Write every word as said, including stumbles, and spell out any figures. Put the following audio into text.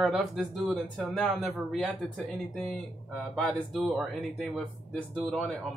Heard of this dude until now. Never reacted to anything uh, by this dude or anything with this dude on it on.